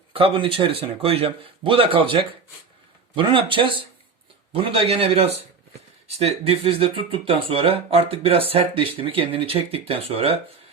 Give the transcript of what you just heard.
Kabın içerisine koyacağım. Bu da kalacak. Bunu ne yapacağız? Bunu da gene biraz işte difrizde tuttuktan sonra, artık biraz sertleşti mi, kendini çektikten sonra.